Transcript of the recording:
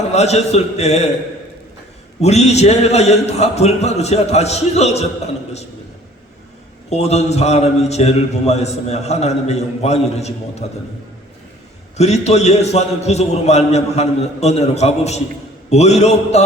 나셨을 때 우리 죄가 다 벌받고 죄가 다 씻어졌다는 것입니다. 모든 사람이 죄를 범하였으며 하나님의 영광이 이르지 못하더니 그리스도 예수 안에 구속으로 말미암아 하나님의 은혜로 값없이 의롭다.